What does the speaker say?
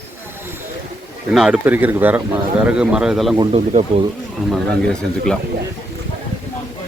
இன்னும் அடுப்பெரிக்கிறதுக்கு விறகு மரம் இதெல்லாம் கொண்டு வந்துட்டால் போதும், நம்ம எல்லாம் அங்கேயே செஞ்சுக்கலாம்.